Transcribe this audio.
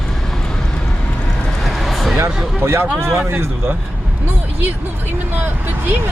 По Ярку з вами їздив, так? Ну, іменно тоді.